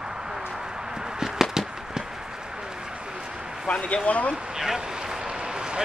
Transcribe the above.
Finally get one of them? Yep.